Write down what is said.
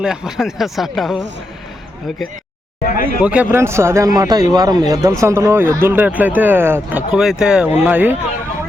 వ్యాపారం చేస్తుంటావు. Okay okay friends, అదే అనమాట. ఈ వారం ఎద్దుల సంతలో ఎద్దుల రేట్లు అయితే తక్కువైతే ఉన్నాయి.